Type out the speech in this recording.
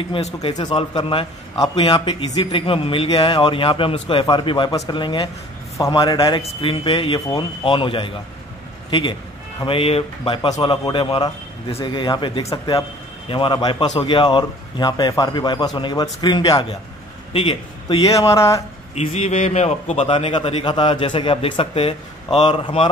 में इसको कैसे सॉल्व करना है आपको यहाँ पे इजी ट्रिक में मिल गया है। और यहाँ पे हम इसको FRP bypass कर लेंगे, हमारे डायरेक्ट स्क्रीन पे ये फ़ोन ऑन हो जाएगा। ठीक है, हमें ये बाईपास वाला कोड है हमारा, जैसे कि यहाँ पे देख सकते हैं आप, ये हमारा बाईपास हो गया और यहाँ पे FRP bypass होने के बाद स्क्रीन पे आ गया। ठीक है, तो ये हमारा इजी वे में आपको बताने का तरीका था, जैसे कि आप देख सकते हैं। और हमारा।